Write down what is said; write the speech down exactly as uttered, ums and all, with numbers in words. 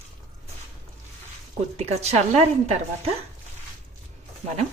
కొద్దిగా చల్లారిన తర్వాత మనం.